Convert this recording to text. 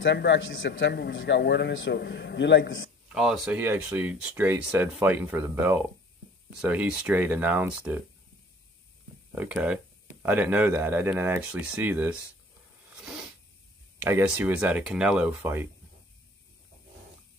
September, actually September, we just got word on it. So you're like the... Oh, so he actually straight said fighting for the belt. So he straight announced it. Okay. I didn't know that. I didn't actually see this. I guess he was at a Canelo fight.